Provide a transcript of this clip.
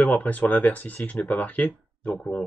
Après sur l'inverse ici que je n'ai pas marqué, donc on